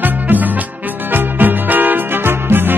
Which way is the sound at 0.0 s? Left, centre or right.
Right.